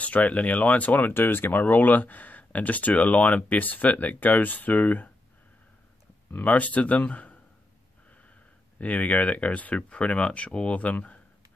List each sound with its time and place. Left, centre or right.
0.0 s speech: left
1.1 s speech: left
6.3 s speech: left
8.7 s speech: left